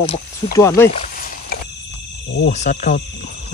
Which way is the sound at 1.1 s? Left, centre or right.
Left.